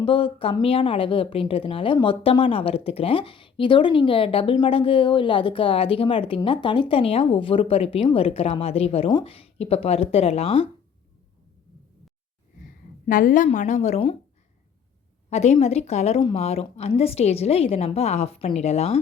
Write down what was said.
ரொம்ப கம்மியான அளவு அப்படின்றதுனால மொத்தமாக நான் வறுத்துக்கிறேன். இதோடு நீங்கள் டபுள் மடங்கோ இல்லை அதுக்கு அதிகமாக எடுத்திங்கன்னா தனித்தனியாக ஒவ்வொரு பருப்பையும் வறுக்கிற மாதிரி வரும். இப்போ வறுத்துடலாம். நல்லா மணம் வரும், அதே மாதிரி கலரும் மாறும். அந்த ஸ்டேஜில் இதை நம்ம ஆஃப் பண்ணிடலாம்.